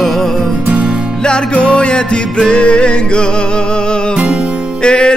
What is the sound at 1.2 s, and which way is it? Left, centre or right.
Music, left.